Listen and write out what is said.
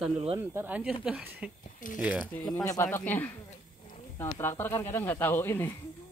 Duluan ntar anjir tuh si ininya patoknya. Sama traktor kan kadang nggak tahu ini.